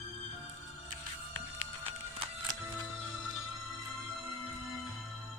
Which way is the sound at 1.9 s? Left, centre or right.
Centre.